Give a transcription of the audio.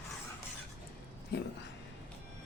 हे बघा.